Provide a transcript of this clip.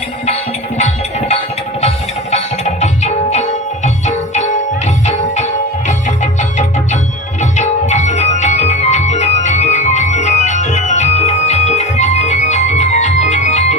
(no speech)